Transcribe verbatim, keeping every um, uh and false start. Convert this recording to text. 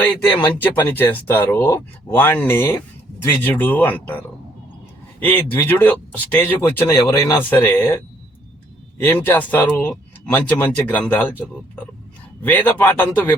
ఎవరైతే మంచి పని చేస్తారో వాణ్ణి ద్విజుడు అంటారు. ఈ ద్విజుడు స్టేజ్కి వచ్చిన ఎవరైనా సరే ఏం చేస్తారు? మంచి మంచి గ్రంథాలు చదువుతారు. వేద పాఠంతో.